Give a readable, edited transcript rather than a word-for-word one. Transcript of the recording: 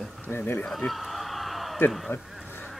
Yeah, nearly had you. Didn't though.